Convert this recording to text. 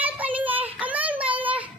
பண்ணுங்க, கமெண்ட் பண்ணுங்க.